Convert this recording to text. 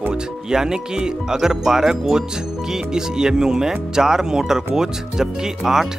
coach, यानी कि अगर 12 कोच की इस EMU में 4 मोटर कोच जबकि 8